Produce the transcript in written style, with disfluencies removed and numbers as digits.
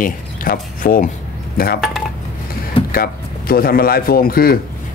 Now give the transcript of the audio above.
นี่ครับโฟมนะครับ กับตัวทำละลายโฟมคือ